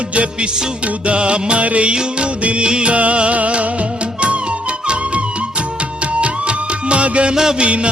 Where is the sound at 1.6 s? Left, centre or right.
Right.